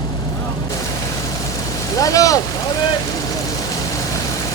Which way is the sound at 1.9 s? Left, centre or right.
Left.